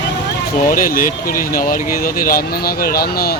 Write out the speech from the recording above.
পরে লেট করিস না, আবার গিয়ে যদি রান্না না করে রান্না।